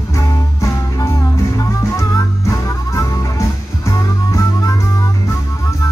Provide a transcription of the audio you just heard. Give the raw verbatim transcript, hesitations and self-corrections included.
(no speech)